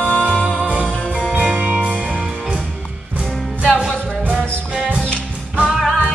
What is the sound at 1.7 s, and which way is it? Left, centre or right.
Music, right.